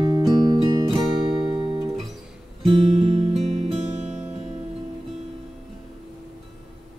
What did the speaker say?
(no speech)